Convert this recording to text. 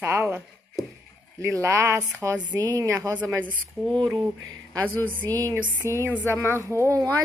Sala. Lilás, rosinha, rosa mais escuro, azulzinho, cinza, marrom.